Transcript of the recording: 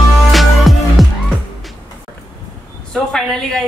So finally guys.